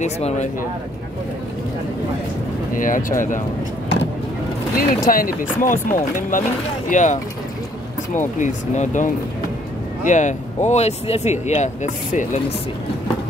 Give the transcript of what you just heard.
This one right here. Yeah, I tried that one. Little tiny bit, small, small. Maybe, mommy? Yeah. Small, please. No, don't. Yeah. Oh, that's it. Yeah, that's it. Let me see.